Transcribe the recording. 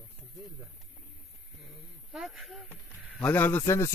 Değil de. Hadi Arda sen de.